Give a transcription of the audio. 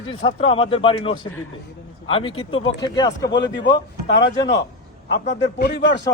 ছাত্র আমাদের বাড়ি নরসিংদীতে। আমি কর্তৃপক্ষকে আজকে বলে দিব, তারা যেন আপনাদের পরিবার সহ।